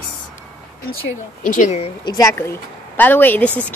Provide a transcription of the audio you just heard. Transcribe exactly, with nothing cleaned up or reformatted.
And sugar. And sugar, exactly. By the way, this is